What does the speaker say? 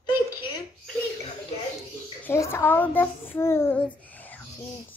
Thank you. Please come again. Here's all the food. We